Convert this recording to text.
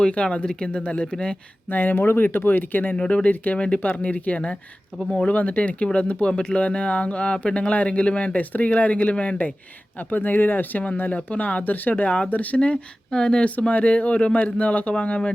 പോയി കാണാതിരിക്കുന്നത് നല്ലത്. പിന്നെ നയനമോള് വീട്ടിൽ പോയിരിക്കുകയാണ്, എന്നോട് ഇവിടെ ഇരിക്കാൻ വേണ്ടി പറഞ്ഞിരിക്കുകയാണ്. അപ്പോൾ മോള് വന്നിട്ട് എനിക്ക് ഇവിടെ നിന്ന് പോകാൻ പറ്റുള്ളൂ. കാരണം ആ പെണ്ണുങ്ങളാരെങ്കിലും വേണ്ടേ, സ്ത്രീകളാരെങ്കിലും വേണ്ടേ? അപ്പോൾ എന്തെങ്കിലും ഒരു ആവശ്യം വന്നാലോ. അപ്പോൾ ആദർശ് എവിടെ? ആദർശിനെ നേഴ്സുമാർ ഓരോ മരുന്നുകളൊക്കെ വാങ്ങാൻ വേണ്ടി.